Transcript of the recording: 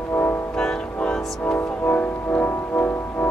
than it was before.